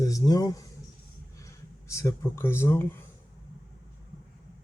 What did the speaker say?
Зняв, все показав.